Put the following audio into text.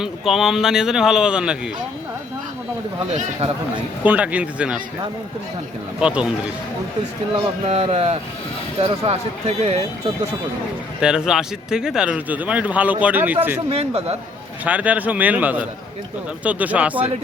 কম আমদানি এজন্য ভালো বাজার নাকি? কম না, ধান মোটামুটি ভালো আছে, খারাপও নাই। কোনটা কিনতেছেন আজকে? ধান 29 ধান কিনলাম। কত 29? 29 কিনলাম আপনার 1380 থেকে 1400 পর্যন্ত। 1380 থেকে 1314, মানে একটু ভালো কোয়ালিটি নিচ্ছে। মেইন বাজার। 1350 মেন বাজার, কিন্তু 1400 আছে। কোয়ালিটি।